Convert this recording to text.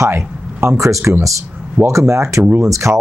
Hi, I'm Chris Goumas. Welcome back to Rulon's